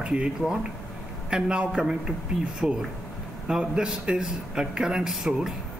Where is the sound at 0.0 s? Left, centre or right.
Centre.